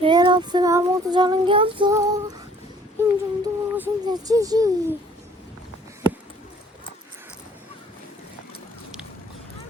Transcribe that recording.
일 없으면 아무것도 잘하는 게 없어. 힘 정도 신세 지지.